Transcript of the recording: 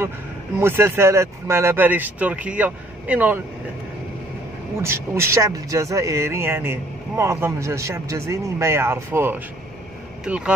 المسلسلات ما على باليش التركية. والشعب الجزائري يعني معظم الشعب الجزائري ما يعرفوش. تلقى.